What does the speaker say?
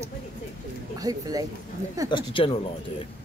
Hopefully. That's the general idea.